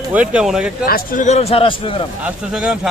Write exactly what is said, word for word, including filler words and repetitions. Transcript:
Wait কেমন এক একটা? আটশো গ্রাম, সাড়ে আটশো গ্রাম। আটশো গ্রাম।